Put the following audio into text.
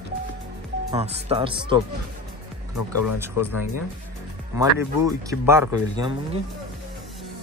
Ha, start stop knopka bilan jihozlangan. Malibu 2 bar qo'yilgan bunga.